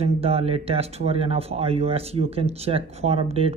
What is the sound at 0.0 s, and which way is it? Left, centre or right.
Speech, right.